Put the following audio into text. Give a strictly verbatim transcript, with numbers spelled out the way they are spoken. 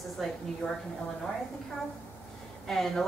Like New York and Illinois, I think, have. And a